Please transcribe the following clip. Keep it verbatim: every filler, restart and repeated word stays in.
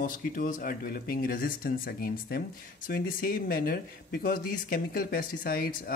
Mosquitoes are developing resistance against them. So in the same manner, because these chemical pesticides